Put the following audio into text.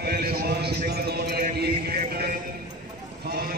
पहले सवाल से दौर है टीम कैप्टन।